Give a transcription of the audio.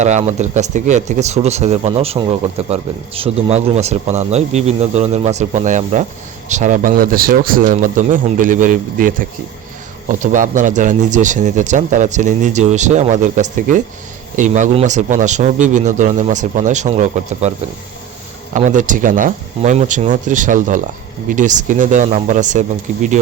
তারা আমাদের কাছ থেকে এর থেকে ছোটো সাইজের পোনাও সংগ্রহ করতে পারবেন। শুধু মাগুর মাছের পোনা নয়, বিভিন্ন ধরনের মাছের পোনায় আমরা সারা বাংলাদেশে অক্সিজেনের মাধ্যমে হোম ডেলিভারি দিয়ে থাকি। অথবা আপনারা যারা নিজে এসে নিতে চান, তারা চাইলে নিজেও এসে আমাদের কাছ থেকে এই মাগুর মাছের পোনা সহ বিভিন্ন ধরনের মাছের পোনায় সংগ্রহ করতে পারবেন। আমাদের ঠিকানা ময়মনসিংহ ত্রিশালধলা। ভিডিও স্ক্রিনে দেওয়া নাম্বার আছে এবং কি ভিডিও।